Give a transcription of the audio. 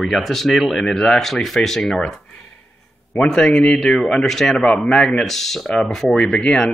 We got this needle and it is actually facing north. One thing you need to understand about magnets before we begin